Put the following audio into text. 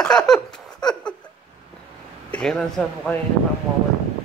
Ganyan sa mukha niya parang mawala.